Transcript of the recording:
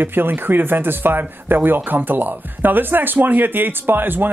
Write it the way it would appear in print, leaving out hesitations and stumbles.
Appealing Creed Aventus vibe that we all come to love. Now this next one here at the 8th spot is one